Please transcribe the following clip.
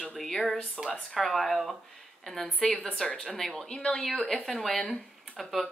Yours, Celeste Carlisle, and then save the search, and they will email you if and when a book